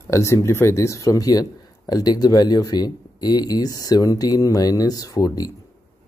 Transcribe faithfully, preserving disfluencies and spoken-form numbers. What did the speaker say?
I'll simplify this. From here, I'll take the value of A. A is seventeen minus four d.